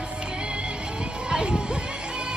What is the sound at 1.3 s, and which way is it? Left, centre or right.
Music, right.